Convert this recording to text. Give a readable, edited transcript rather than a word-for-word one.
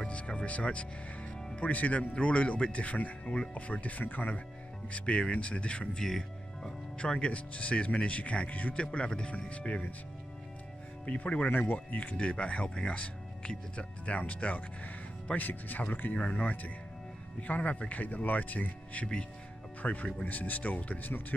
Discovery sites. You probably see them, they're all a little bit different, all offer a different kind of experience and a different view. But try and get to see as many as you can, because you will have a different experience. But you probably want to know what you can do about helping us keep the downs dark. Basically, just have a look at your own lighting. We kind of advocate that lighting should be appropriate when it's installed, that it's not too